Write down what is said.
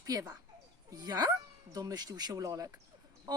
Śpiewa. Ja? Domyślił się Lolek.